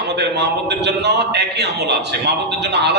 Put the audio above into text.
আমাদের মা বোনদের জন্য একই আমল আছে, মা বোনদের জন্য আলাদা।